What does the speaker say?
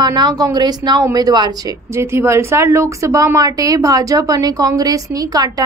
કોંગ્રેસના ઉમેદવાર છે, જેથી વલસાડ લોકસભા માટે ભાજપ અને કોંગ્રેસની કાંટા.